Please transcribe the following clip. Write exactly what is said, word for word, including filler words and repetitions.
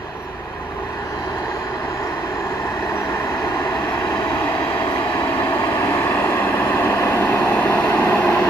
(no speech)